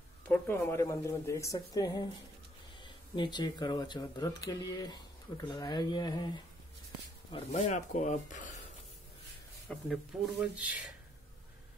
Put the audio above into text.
Photo हमारे मंदिर में देख सकते हैं। नीचे करवा चौथ व्रत के लिए फोटो लगाया गया है। और मैं आपको अब अपने पूर्वज।